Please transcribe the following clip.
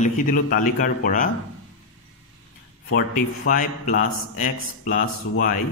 লিখি দিলোঁ তালিকাৰ পৰা 45 plus x plus y।